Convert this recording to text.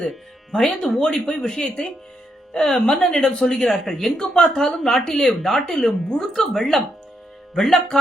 பயந்து ஓடி போய் விஷயத்தை மன்னனிடம் சொல்லுகிறார்கள். எங்கு பார்த்தாலும் நாட்டிலும் முழுக்க வெள்ளம்.